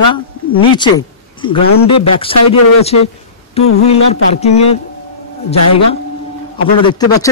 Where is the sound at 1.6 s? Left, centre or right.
Left.